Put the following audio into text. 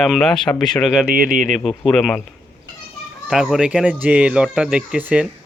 আমরা 2600 টাকা দিয়ে দিয়ে দেবো পুরো মাল। তারপর এখানে যে লটটা দেখতেছেন।